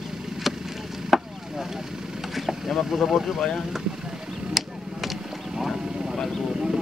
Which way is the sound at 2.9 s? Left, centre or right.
Centre.